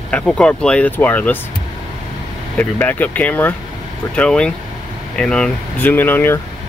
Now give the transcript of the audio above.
Apple CarPlay that's wireless. Have your backup camera for towing and on zoom in on your